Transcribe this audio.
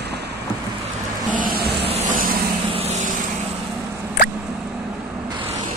(no speech)